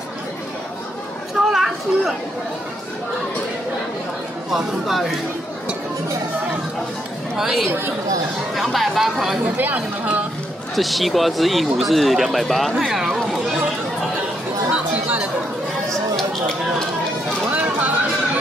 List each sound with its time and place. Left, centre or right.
1.4 s a sound: centre
4.5 s speech: centre
7.3 s speech: centre
9.8 s speech: right
10.8 s speech: centre
14.7 s chatter: right
17.5 s music: right